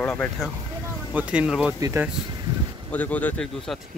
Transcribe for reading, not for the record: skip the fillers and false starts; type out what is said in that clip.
थोड़ा बैठा है, वो थिनर बहुत पीता है। वो देखो उधर से एक दूसरा।